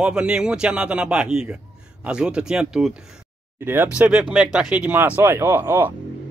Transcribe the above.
Nenhuma tinha nada na barriga. As outras tinham tudo. É pra você ver como é que tá cheio de massa, olha, ó, ó.